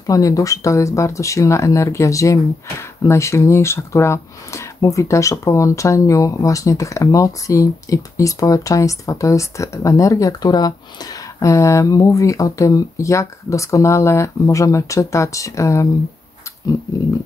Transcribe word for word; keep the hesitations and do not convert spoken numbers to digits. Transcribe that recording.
W planie duszy to jest bardzo silna energia Ziemi, najsilniejsza, która mówi też o połączeniu właśnie tych emocji i, i społeczeństwa. To jest energia, która e, mówi o tym, jak doskonale możemy czytać e,